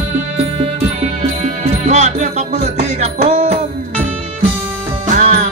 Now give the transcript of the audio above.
ก็เรียกตบมือที่กับผม